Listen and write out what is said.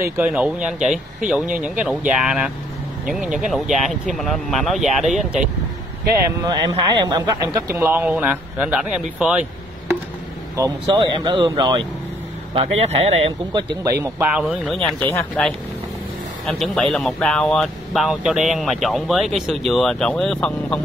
Đi cơi nụ nha anh chị. Ví dụ như những cái nụ già nè, những cái nụ già khi mà nó già đi anh chị, cái em hái em cất trong lon luôn nè, rảnh rảnh em đi phơi. Còn một số thì em đã ươm rồi. Và cái giá thể ở đây em cũng có chuẩn bị một bao nữa nha anh chị ha. Đây em chuẩn bị là một bao cho đen mà trộn với cái sơ dừa, trộn với phân.